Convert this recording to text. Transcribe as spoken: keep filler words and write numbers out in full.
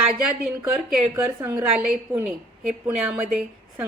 राजा दिनकर केळकर संग्रहालय, पुणे हे पुण्यामध्ये.